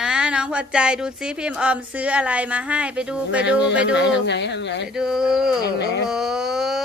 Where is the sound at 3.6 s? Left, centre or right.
Left.